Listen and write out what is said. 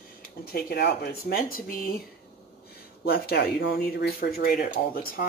and take it out, but it's meant to be left out. You don't need to refrigerate it all the time.